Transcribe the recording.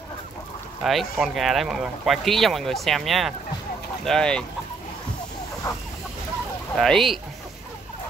Đấy, con gà đấy mọi người, quay kỹ cho mọi người xem nhá. Đây. Đấy.